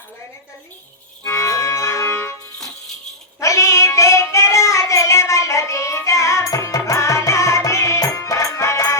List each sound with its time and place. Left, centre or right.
1.2 s music: left
3.4 s child singing: left